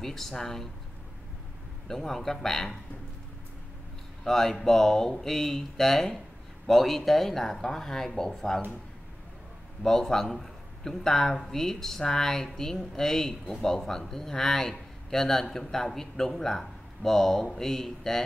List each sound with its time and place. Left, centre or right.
0.0 s speech: centre
1.9 s speech: centre
4.2 s speech: centre
9.8 s speech: centre